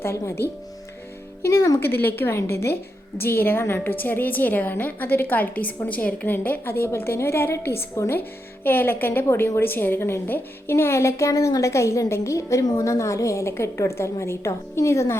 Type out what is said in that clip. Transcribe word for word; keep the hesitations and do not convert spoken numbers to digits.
മതി. ഇനി നമുക്കിതിലേക്ക് വേണ്ടത് ജീരകമാണ് കേട്ടോ. ചെറിയ ജീരകമാണ്. അതൊരു കാൽ ടീസ്പൂൺ ചേർക്കുന്നുണ്ട്. അതേപോലെ തന്നെ ഒരു അര ടീസ്പൂണ് ഏലക്കന്റെ പൊടിയും കൂടി ചേർക്കുന്നുണ്ട്. ഇനി ഏലക്കയാണ് നിങ്ങളുടെ കയ്യിലുണ്ടെങ്കിൽ ഒരു മൂന്നോ നാലോ ഏലക്ക ഇട്ട് കൊടുത്താൽ മതി കേട്ടോ. ഇനി ഇതൊന്ന്